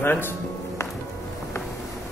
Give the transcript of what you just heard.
Friends.